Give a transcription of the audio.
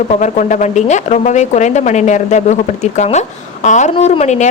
Power கொண்ட வண்டிங்க. ரொம்பவே குறைந்த மணி நேரம் தான் உபயோகப்படுத்தியிருக்காங்க. 600 மணி நேரம்.